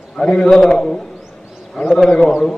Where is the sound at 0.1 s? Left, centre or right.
Centre.